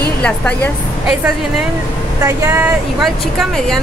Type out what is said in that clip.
Y las tallas, estas vienen talla igual chica, mediana.